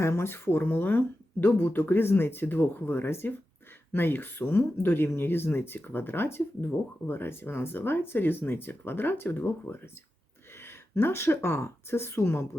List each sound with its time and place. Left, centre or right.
0.0 s speech: left